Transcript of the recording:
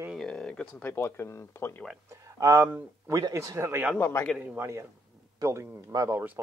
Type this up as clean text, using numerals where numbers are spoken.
Got some people I can point you at. Incidentally, I'm not making any money out of building mobile response.